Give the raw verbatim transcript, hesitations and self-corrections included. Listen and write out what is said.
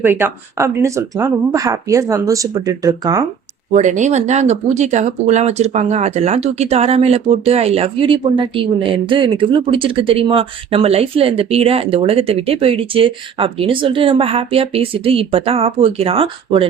போயிட்டான் அப்படின்னு சொல்லிட்டுலாம் ரொம்ப ஹாப்பியா சந்தோஷப்பட்டுட்டு இருக்கான். உடனே வந்து அங்க பூஜைக்காக பூவெல்லாம் வச்சிருப்பாங்க. அதெல்லாம் தூக்கி தாரா மேல போட்டு, I love you D பொண்டாட்டி, உன்னை வந்து எனக்கு இவ்வளவு பிடிச்சிருக்கு தெரியுமா, நம்ம லைஃப்ல இந்த பீடை இந்த உலகத்தை விட்டே போயிடுச்சு அப்படின்னு சொல்லிட்டு ரொம்ப ஹாப்பியா பேசிட்டு இப்பதான் ஆப்பு வைக்கிறான். உடனே.